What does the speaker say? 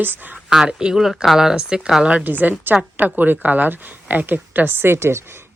আর এগুলোর কালার আছে, colour design 4টা করে কালার এক একটা সেটের।